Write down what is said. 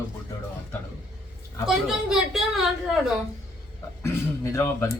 బుడ్డోడు వస్తాడు. కొంచెం గట్టిగా మాట్లాడు. నిద్ర మబ్బు.